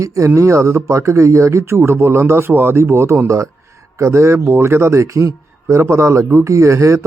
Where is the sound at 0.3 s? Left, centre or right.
Right.